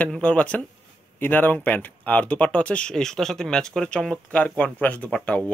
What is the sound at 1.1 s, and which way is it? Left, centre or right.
Speech, left.